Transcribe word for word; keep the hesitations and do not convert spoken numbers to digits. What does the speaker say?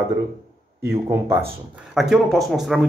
E o compasso. Aqui eu não posso mostrar muito.